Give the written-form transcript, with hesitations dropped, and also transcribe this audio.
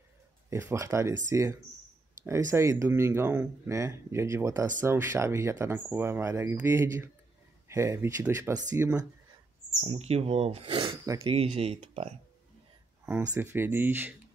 E fortalecer. É isso aí, domingão, né? Dia de votação, Chaves já tá na cor amarela e verde. É, 22 pra cima. Vamos que vamos. Daquele jeito, pai. Vamos ser felizes.